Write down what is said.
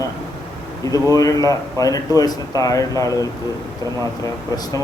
ഇതുപോലുള്ള 18 വയസ്സിന് താഴെയുള്ള ആളുകൾക്ക് ഇത്രമാത്രം പ്രശ്നം.